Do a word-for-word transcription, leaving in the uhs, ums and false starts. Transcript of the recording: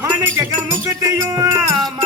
மாணிக்கல் முக்குத்தியும்.